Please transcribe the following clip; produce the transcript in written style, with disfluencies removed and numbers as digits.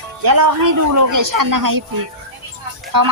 เดี๋ยวเราให้ดู location นะคะพี่